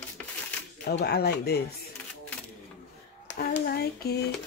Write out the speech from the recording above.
Oh, but I like this. I like it.